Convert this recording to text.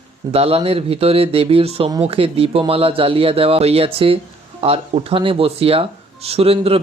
দালানের ভিতরে দেবীর সম্মুখে দীপমালা জ্বালিয়া দেওয়া হইয়াছে, আর উঠানে বসিয়া সুরেন্দ্র।